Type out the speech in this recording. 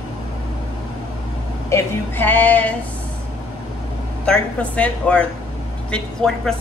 If you pass 30% or 40%